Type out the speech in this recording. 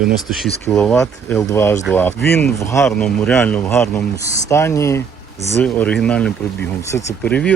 96 кВт L2H2. Він в гарному, реально в гарному стані з оригінальним пробігом. Все це перевірено.